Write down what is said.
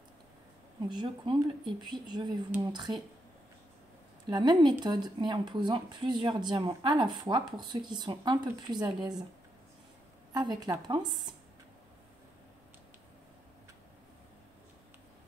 Donc je comble et puis je vais vous montrer la même méthode mais en posant plusieurs diamants à la fois pour ceux qui sont un peu plus à l'aise avec la pince.